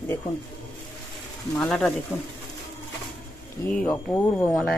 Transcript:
দেখুন মালাটা, দেখুন কি অপূর্ব মালা।